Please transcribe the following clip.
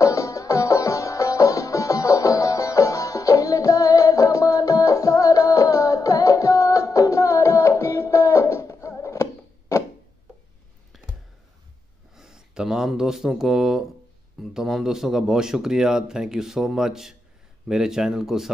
کھلدا اے زمانہ سارا، تیں جو کنارہ کیتا ہے۔ तमाम दोस्तों का बहुत शुक्रिया, thank you so much. मेरे चैनल को।